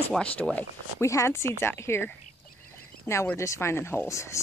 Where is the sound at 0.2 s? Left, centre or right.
Centre.